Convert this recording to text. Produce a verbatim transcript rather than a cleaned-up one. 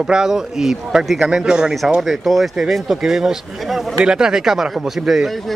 Prado y prácticamente organizador de todo este evento que vemos de la atrás de cámaras, como siempre.